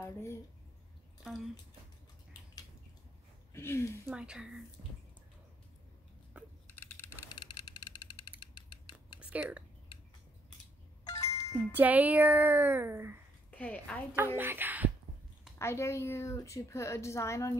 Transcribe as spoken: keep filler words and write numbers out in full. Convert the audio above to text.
It. Um, my turn. I'm scared. Dare. Okay, I dare. Oh my god. I dare you to put a design on